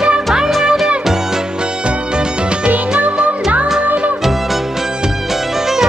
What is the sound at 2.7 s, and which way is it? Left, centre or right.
Music, right.